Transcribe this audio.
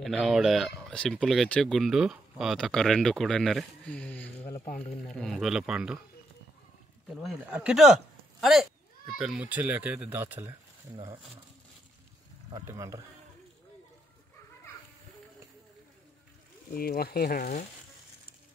इना ओडे सिंपल गा इच्चे गुंडु, तक्का रेंडु कूडा इन्नरे। गोल्ला पांडु इन्नरे। गोल्ला पांडु। अरे। इप्पेल मुच्चिलेके इद दाचले। इन्ना अट्टी मंड्रे। ई वही हाँ।